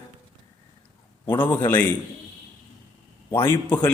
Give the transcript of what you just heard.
உணவுகளை வாய்ப்புகள்.